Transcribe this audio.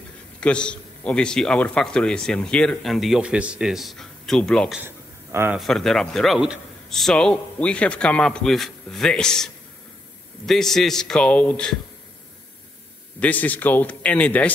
Because obviously our factory is in here and the office is 2 blocks further up the road. So we have come up with this. This is called AnyDesk.